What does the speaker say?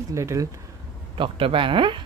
Little Dr. Banner.